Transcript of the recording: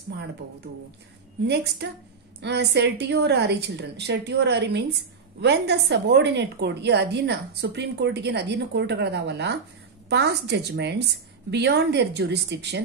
ಮಾಡಬಹುದು. Next, certiorari, children. Certiorari means when the subordinate court, ಈ ಅಧೀನ ಸುಪ್ರೀಂ ಕೋರ್ಟ್ಗೆ ಅಧೀನ ಕೋರ್ಟ್ಗಳದಾವಲ್ಲ, pass judgments beyond their jurisdiction.